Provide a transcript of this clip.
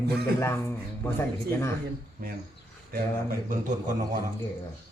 บนเป็นล่างบ่ซั่นพิจารณา แม่นแต่ว่าไปเบื้องต้นก่อนเนาะพ่อเนาะ เด้อ